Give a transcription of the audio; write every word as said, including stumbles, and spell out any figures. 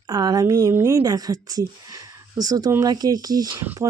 আর আমি এমনিই দেখাচ্ছি। সো তোমরা কে কী।